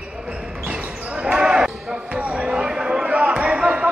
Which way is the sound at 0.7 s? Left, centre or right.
Centre.